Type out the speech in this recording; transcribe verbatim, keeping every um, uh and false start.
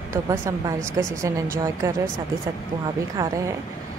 तो बस हम बारिश का सीज़न एंजॉय कर रहे हैं, साथ ही साथ पोहा भी खा रहे हैं।